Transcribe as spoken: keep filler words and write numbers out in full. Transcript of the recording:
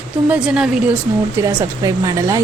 ತುಂಬ ಜನ ವೀಡಿಯೋಸ್ ನೋಡ್ತೀರಾ, ಸಬ್ಸ್ಕ್ರೈಬ್ ಮಾಡಲ್ಲ.